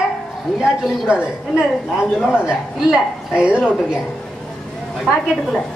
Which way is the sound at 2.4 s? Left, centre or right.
Centre.